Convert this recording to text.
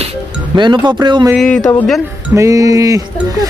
May ano pa pre, oh, may tawag dyan? May.